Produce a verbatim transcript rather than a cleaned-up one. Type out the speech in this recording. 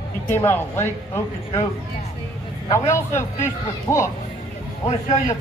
He came out of Lake Okeechobee. Now we also fished with hooks. I want to show you a